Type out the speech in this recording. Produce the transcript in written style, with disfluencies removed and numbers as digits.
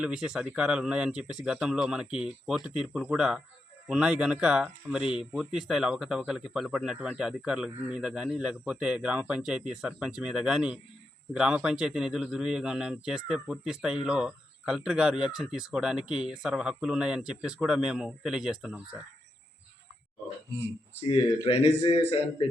విశేష అధికారాలు ఉన్నాయని చెప్పేసి గతంలో మనకి కోర్టు తీర్పులు కూడా ఉన్నాయి గనుక మరి పూర్తి స్థాయిలో అవకతవకలకి పాల్పడినటువంటి అధికారుల మీద కానీ, లేకపోతే గ్రామ పంచాయతీ సర్పంచ్ మీద కానీ గ్రామ పంచాయతీ నిధులు దుర్వినియోగం చేస్తే పూర్తి స్థాయిలో కలెక్టర్ గారు యాక్షన్ తీసుకోవడానికి సర్వ హక్కులు ఉన్నాయని చెప్పేసి కూడా మేము తెలియజేస్తున్నాం sir. Drainage.